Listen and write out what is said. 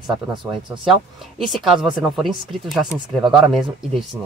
WhatsApp ou na sua rede social. E se caso você não for inscrito, já se inscreva agora mesmo e deixe o sininho.